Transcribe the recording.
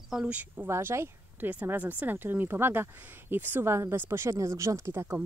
Oluś, uważaj. Tu jestem razem z synem, który mi pomaga i wsuwa bezpośrednio z grządki taką